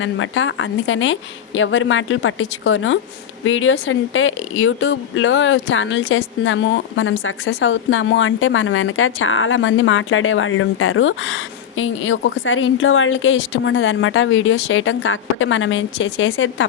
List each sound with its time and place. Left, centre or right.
0.0 s a woman's voice: left